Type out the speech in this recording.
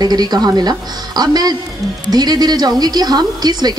Category कहाँ मिला। अब मैं धीरे धीरे जाऊंगी कि हम किस।